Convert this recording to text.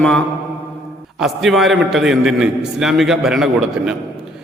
അസ്ഥിവാരമിട്ടത് എന്തിന്? ഇസ്ലാമിക ഭരണകൂടത്തിന്.